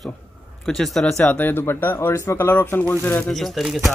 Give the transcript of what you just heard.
तो कुछ इस तरह से आता है ये दुपट्टा। और इसमें कलर ऑप्शन कौन से रहते हैं सर? इस तरीके से।